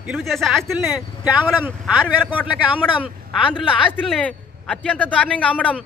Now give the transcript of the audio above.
విలువ చేసే ఆస్తుల్ని కేవలం 6,000 కోట్లకే అమ్మడం, ఆంధ్రుల ఆస్తుల్ని అత్యంత దారుణంగా అమ్మడం.